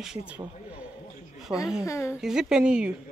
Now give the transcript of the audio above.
It for him. Is it paining you?